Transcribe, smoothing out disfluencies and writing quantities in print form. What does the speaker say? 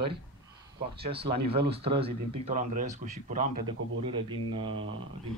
Cu acces la nivelul străzii din Pictor Andreescu și cu rampe de coborâre din